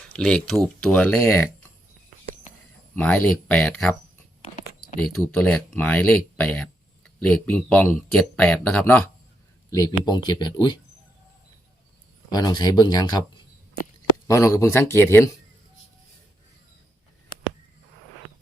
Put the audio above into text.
เลขธูปตัวแรก หมายเลข8ครับ เลขธูปตัวแรกหมายเลข8เลขปิงปอง78นะครับเนาะ เลขปิงปอง78อุ้ย ว่าน้องใช้เบิ้งยังครับ ว่าน้องก็เพิ่งสังเกตเห็น